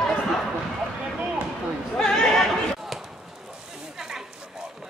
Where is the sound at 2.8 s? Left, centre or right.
Centre.